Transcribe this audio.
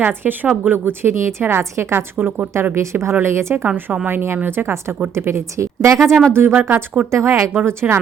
আজকে সবগুলো গুছিয়ে নিয়েছি। আর আজকে কাজগুলো করতে আরো বেশি ভালো লেগেছে, কারণ সময় নিয়ে আমি হচ্ছে কাজটা করতে পেরেছি। দেখা যায় আমার দুইবার কাজ করতে হয়, একবার হচ্ছে।